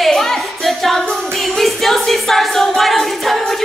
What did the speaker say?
To Changgundi, we still see stars, so why don't you tell me what you